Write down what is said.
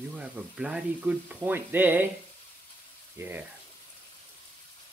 You have a bloody good point there. Yeah.